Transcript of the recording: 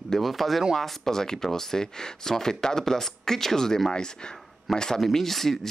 Devo fazer um aspas aqui para você. São afetados pelas críticas dos demais, mas sabem bem